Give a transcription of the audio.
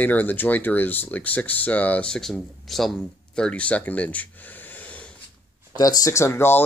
And the jointer is like six and some 32nd inch. That's $600.